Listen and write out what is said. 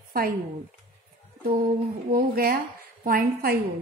5 volt. तो वो हो गया 0.5 वोल्ट।